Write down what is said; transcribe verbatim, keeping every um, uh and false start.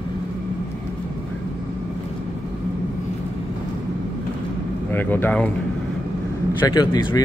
I'm gonna go down, check out these.